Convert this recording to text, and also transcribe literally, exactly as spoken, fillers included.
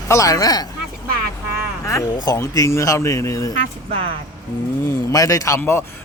เท่าไหร่แม่ ห้าสิบบาทค่ะ โอ้โหของจริงนะครับนี่นี่นี่ ห้าสิบบาท อืมไม่ได้ทำเพราะ